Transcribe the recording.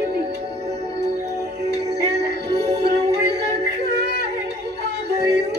And I'm through with the crying over you.